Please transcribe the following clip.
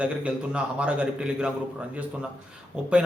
దగ్గరికి వెళ్తున్నా. హమారా Garib Telegram group run చేస్తున్నా. 30.